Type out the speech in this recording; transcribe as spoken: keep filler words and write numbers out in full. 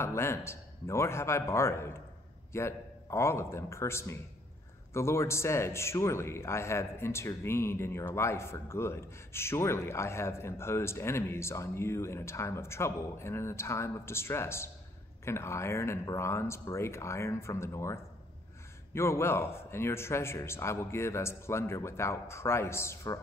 Lent, nor have I borrowed, yet all of them curse me. The Lord said, Surely I have intervened in your life for good. Surely I have imposed enemies on you in a time of trouble and in a time of distress. Can iron and bronze break iron from the north? Your wealth and your treasures I will give as plunder without price for